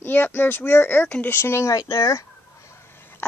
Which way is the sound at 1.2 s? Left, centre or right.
Left.